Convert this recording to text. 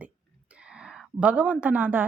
ಭಗವಂತನಾದ.